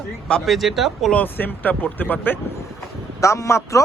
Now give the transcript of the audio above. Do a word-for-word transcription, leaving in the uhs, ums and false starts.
বাপে যেটা পোলো সেমটা পড়তে পারবে। দাম মাত্র।